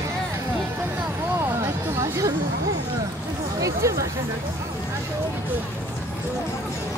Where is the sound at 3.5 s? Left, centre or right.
Right.